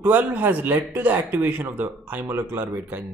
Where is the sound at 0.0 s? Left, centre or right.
Right.